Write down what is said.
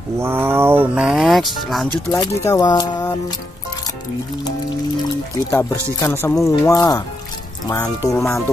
Wow, next, lanjut lagi kawan. Widih, kita bersihkan semua. Mantul-mantul.